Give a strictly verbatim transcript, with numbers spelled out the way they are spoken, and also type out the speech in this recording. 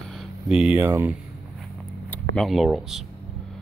The um, mountain laurels.